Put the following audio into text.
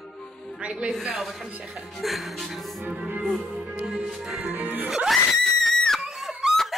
Maar ik weet het wel, maar ik ga niet zeggen.